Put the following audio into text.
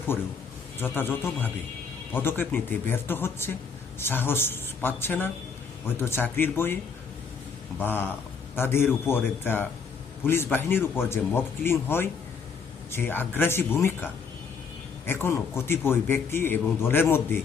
পরেও যথাযথভাবে পদক্ষেপ নিতে ব্যর্থ হচ্ছে, সাহস পাচ্ছে না, হয়তো চাকরির ভয়ে বা তাদের উপর একটা পুলিশ বাহিনীর উপর যে মব কিলিং হয়, সেই আগ্রাসী ভূমিকা এখনও কতিপয় ব্যক্তি এবং দলের মধ্যে।